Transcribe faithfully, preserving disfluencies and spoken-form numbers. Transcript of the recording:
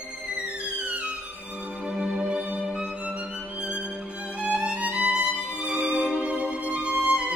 (no speech)